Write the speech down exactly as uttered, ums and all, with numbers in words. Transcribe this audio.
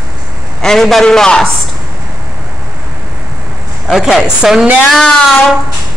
Anybody lost? Okay, so now.